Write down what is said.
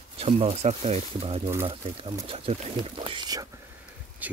천마가 싹 다 이렇게 많이 올라왔으니까 한번 찾아다녀 보시죠.